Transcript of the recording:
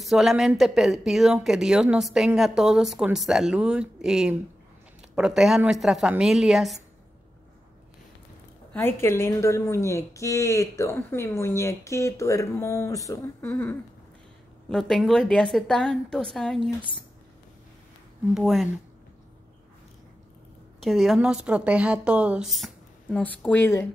Solamente pido que Dios nos tenga a todos con salud y proteja nuestras familias. Ay, qué lindo el muñequito, mi muñequito hermoso. Lo tengo desde hace tantos años. Bueno, que Dios nos proteja a todos, nos cuide.